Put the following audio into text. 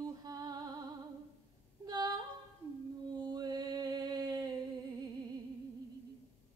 You have gone away.